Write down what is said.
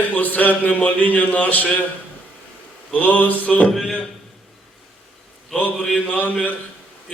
Усердне моління наше, благослови добрий намір.